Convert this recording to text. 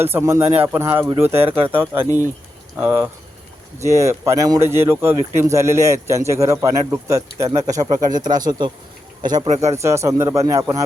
संबंधाने आपण हा व्हिडिओ तयार करत आहोत आणि जे पाण्यामुळे जे लोक विक्टीम झालेले आहेत, त्यांचे घरं पाण्यात डुबतात, त्यांना कशा प्रकारचा त्रास होतो, अशा प्रकारच्या संदर्भाने आपण हा.